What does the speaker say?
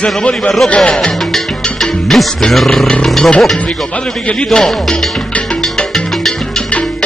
Robot y Barroco. Mr. Robot. Mi compadre Miguelito.